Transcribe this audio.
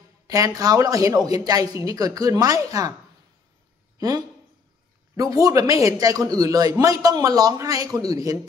แทนเขาแล้วเห็นอกเห็นใจสิ่งที่เกิดขึ้นไม่ค่ะ ดูพูดแบบไม่เห็นใจคนอื่นเลยไม่ต้องมาร้องไห้ให้คนอื่นเห็น